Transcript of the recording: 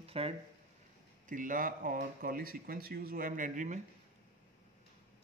Thread, तिल्ला और कॉली sequence use हुआ है एम्ब्रॉयडरी में।